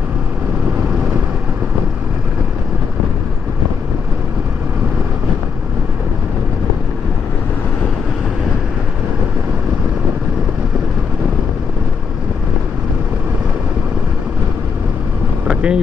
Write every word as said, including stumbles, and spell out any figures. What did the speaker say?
Para quem